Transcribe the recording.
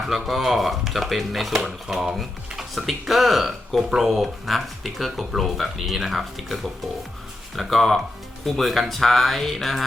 แล้วก็จะเป็นในส่วนของสติกเกอร์ GoPro นะสติกเกอร์ GoPro แบบนี้นะครับสติกเกอร์ GoPro แล้วก็คู่มือการใช้นะฮะ